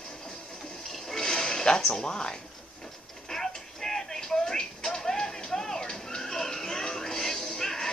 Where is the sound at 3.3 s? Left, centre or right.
Centre.